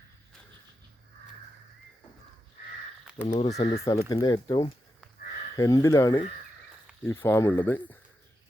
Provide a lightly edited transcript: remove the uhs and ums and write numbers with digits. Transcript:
90 cent സ്ഥലത്തിന്റെ ഏറ്റവും എൻഡിലാണ് ഈ ഫാം ഉള്ളത്.